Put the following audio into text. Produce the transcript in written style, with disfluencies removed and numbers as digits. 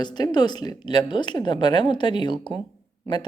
Провести дослід. Для досліда беремо тарілку.